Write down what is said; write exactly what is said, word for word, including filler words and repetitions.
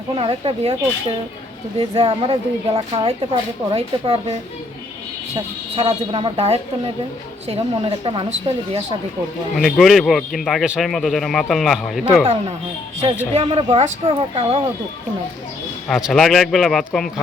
এখন আরেকটা বিয়ে করতে যদি যা আমার দুই বেলা খাওয়াইতে পারবে, পড়াইতে পারবে, সা- সারা জীবন আমার দায়িত্ব নেবে, সেরকম মনের একটা মানুষ পেলে বিয়ে শাদি করবো আমি। মানে গরিব হোক কিন্তু আগে স্বামী মতো যেন মাতাল না হয়, এই তো? মাতাল না হয়। সে যদি আমার বয়স্ক হোক, কালো হোক, দুঃখ নাই। আচ্ছা, লাগলে একবেলা ভাত কম।